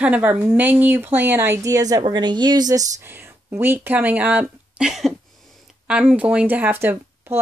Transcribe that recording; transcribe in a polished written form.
Kind of our menu plan ideas that we're going to use this week coming up. I'm going to have to pull